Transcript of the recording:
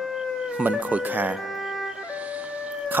មិនខូចខាត។